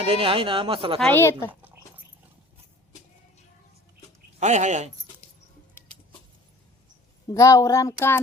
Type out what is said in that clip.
कांद्याने आहे ना मसाला खराब होत हाय येत. नाही. हाय हाय हाय. गावरान कांदा.